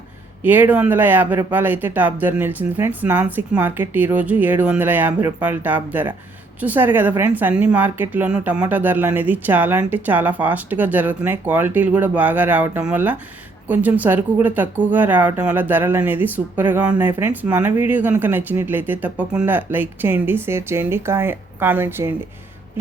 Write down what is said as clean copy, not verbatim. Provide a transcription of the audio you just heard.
750 రూపాయలు అయితే టాప్ ధర నిలిచింది ఫ్రెండ్స్. నాసిక్ మార్కెట్ ఈరోజు 750 రూపాయలు టాప్ ధర. చూసారు కదా ఫ్రెండ్స్, అన్ని మార్కెట్లోనూ టమాటా ధరలు అనేది చాలా అంటే చాలా ఫాస్ట్గా జరుగుతున్నాయి. క్వాలిటీలు కూడా బాగా రావటం వల్ల, కొంచెం సరుకు కూడా తక్కువగా రావటం వల్ల ధరలు అనేది సూపర్గా ఉన్నాయి ఫ్రెండ్స్. మన వీడియో కనుక నచ్చినట్లయితే తప్పకుండా లైక్ చేయండి, షేర్ చేయండి, కామెంట్ చేయండి.